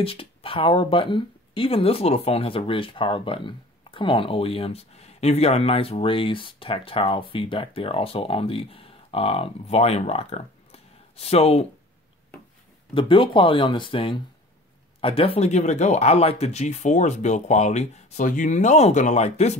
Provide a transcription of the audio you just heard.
Ridged power button. Even this little phone has a ridged power button. Come on, OEMs. And you've got a nice raised tactile feedback there also on the volume rocker. So the build quality on this thing, I definitely give it a go. I like the G4's build quality, so you know I'm going to like this.